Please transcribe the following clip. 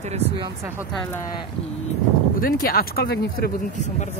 Interesujące hotele i budynki, aczkolwiek niektóre budynki są bardzo